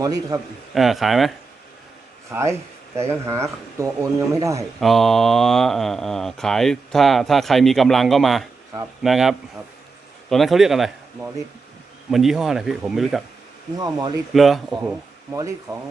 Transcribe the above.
มอริสครับ ขายไหม ขายแต่ยังหาตัวโอนยังไม่ได้ อ๋อขายถ้าใครมีกำลังก็มา ครับ นะครับ ครับ ตอนนั้นเขาเรียกอะไร มอริส มันยี่ห้ออะไรพี่ผมไม่รู้จัก ยี่ห้อมอริส เหรอโอ้โห มอริสของ